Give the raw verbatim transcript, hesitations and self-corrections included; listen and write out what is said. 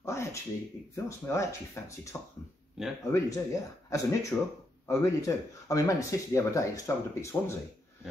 I actually, if you ask me, I actually fancy Tottenham. Yeah? I really do, yeah. As a neutral, I really do. I mean, Man City the other day struggled to beat Swansea.